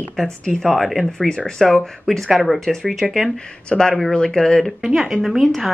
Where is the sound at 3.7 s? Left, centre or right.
Centre.